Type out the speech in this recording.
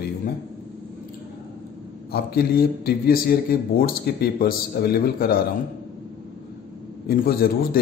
रही हूँ मैं आपके लिए प्रीवियस ईयर के बोर्ड्स के पेपर्स अवेलेबल करा रहा हूँ, इनको ज़रूर।